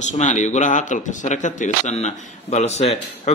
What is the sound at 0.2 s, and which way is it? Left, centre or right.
Speech, left.